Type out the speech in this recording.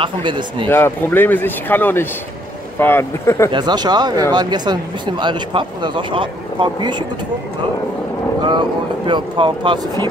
Machen wir das nicht. Ja, Problem ist, ich kann auch nicht fahren. Der Sascha, wir waren gestern ein bisschen im Irish Pub und der Sascha hat ein paar Bierchen getrunken, ne? Und ein paar zu viel.